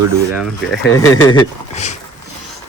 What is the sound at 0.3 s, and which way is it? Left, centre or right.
Speech, centre.